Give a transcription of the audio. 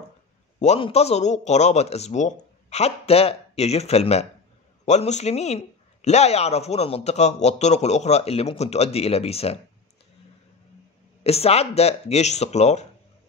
وانتظروا قرابة أسبوع حتى يجف الماء، والمسلمين لا يعرفون المنطقة والطرق الأخرى اللي ممكن تؤدي إلى بيسان. استعد جيش سقلار.